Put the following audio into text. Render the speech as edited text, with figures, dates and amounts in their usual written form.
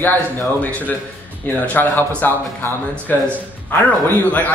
You guys know, make sure to, you know, try to help us out in the comments, because I don't know, what do you like?